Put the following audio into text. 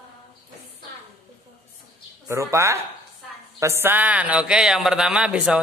Berupa pesan. Oke, yang pertama bisa.